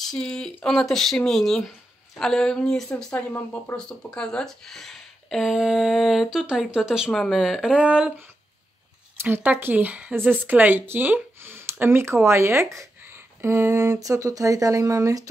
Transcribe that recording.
Ona też się mieni, ale nie jestem w stanie wam po prostu pokazać. Tutaj to też mamy Real. Taki ze sklejki. Mikołajek. Co tutaj dalej mamy?